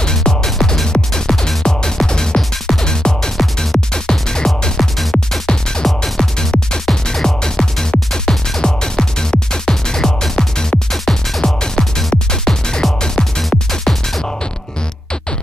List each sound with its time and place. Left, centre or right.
0.0 s music: centre
11.4 s music: centre